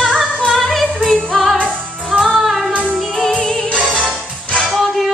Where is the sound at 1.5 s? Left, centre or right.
Right.